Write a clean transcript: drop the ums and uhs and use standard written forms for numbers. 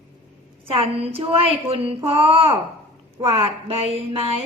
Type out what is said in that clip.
ฉันช่วยคุณพ่อกวาดใบไม้